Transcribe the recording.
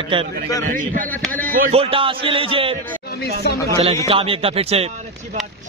Full toss के लीजिए। चलें जी, काम एक फिर से।